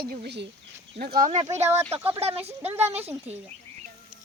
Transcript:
ગયું પછી, નકર અમે પડ્યા હોત તો કપડા મેચિંગ દલડા મેચિંગ થઈ જાય.